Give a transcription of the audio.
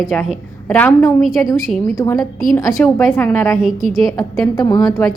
आहे. रामनवमीच्या दिवशी मी तुम्हाला 3 असे उपाय सांगणार आहे की जे अत्यंत महत्त्वाचे.